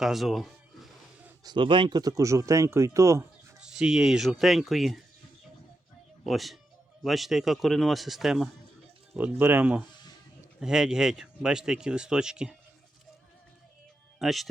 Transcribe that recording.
Показував. Слабеньку таку жовтеньку, і то з цієї жовтенької. Ось, бачите, яка коренова система. От беремо геть-геть, бачите, які листочки. Бачите?